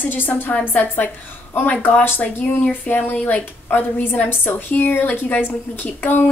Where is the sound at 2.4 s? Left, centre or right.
Left.